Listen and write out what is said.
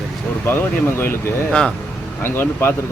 ஒரு பகவதி அம்மன் கோயிலுக்கு அங்கே வந்து பார்த்துருக்கோம்.